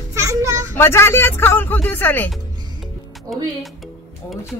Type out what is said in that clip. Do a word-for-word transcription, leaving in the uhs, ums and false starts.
मजा आली आज खाऊन खूप दिवसाने. ओवी, ओवीची.